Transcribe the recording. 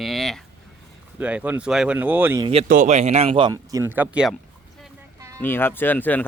เอื้อยคนสวยเพิ่นโอ้นี่เฮ็ดโต๊ะไว้ให้นั่งพร้อมกินกับแก้ม เชิญเลยค่ะ นี่ครับเชิญเชิญ.